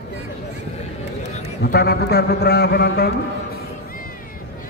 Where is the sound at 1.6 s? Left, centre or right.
Left.